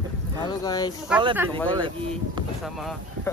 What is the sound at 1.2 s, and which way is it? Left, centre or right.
Speech, centre.